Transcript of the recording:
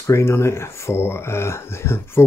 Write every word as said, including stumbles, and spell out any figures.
Screen on it for uh, for.